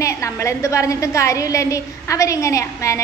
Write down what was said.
നമ്മളെന്ത് പറഞ്ഞിട്ടും കാര്യമില്ല ആൻറ്റി, അവരിങ്ങനെയാ.